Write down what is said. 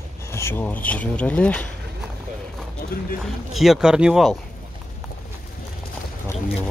Жогору жүрө берели. Kia Carnival.